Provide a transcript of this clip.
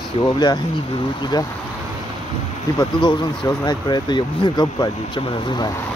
Все, бля, не беру тебя. Типа, ты должен все знать про эту ебаную компанию, чем она занимается.